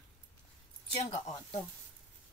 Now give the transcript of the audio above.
將個耳朵。